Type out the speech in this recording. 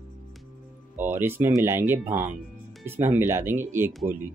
और इसमें मिलाएंगे भांग। इसमें हम मिला देंगे एक गोली।